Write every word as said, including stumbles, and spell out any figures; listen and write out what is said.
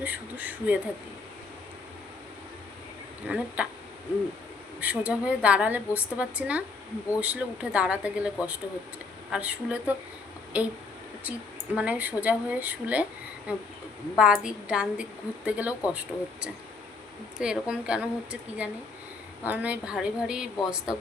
শুধু শুয়ে থাকি, মানে সোজা হয়ে দাঁড়ালে বসতে পারছি না, বসলে উঠে দাঁড়াতে গেলে কষ্ট হচ্ছে। আর শুলে তো এই চিত মানে সোজা হয়ে শুলে বাঁ দিক ডান দিক ঘুরতে গেলেও কষ্ট হচ্ছে। তো এরকম কেন হচ্ছে কি জানি, কারণ ওই ভারী ভারী বস্তা।